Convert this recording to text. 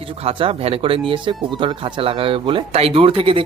কিছু খাঁচা ভ্যানে করে নিয়ে এসে কবুতরের খাঁচা লাগাবে বলে। তাই দূর থেকে।